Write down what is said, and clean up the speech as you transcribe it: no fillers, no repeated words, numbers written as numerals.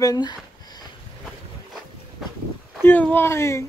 You're lying.